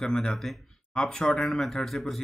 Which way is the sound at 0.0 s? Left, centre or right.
Centre.